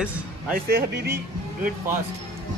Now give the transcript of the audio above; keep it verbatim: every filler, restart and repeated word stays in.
I say Habibi, do it fast.